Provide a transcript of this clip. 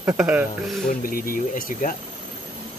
Pun beli di US juga.